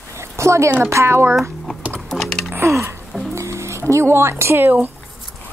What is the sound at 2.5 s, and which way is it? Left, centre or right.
Music, right.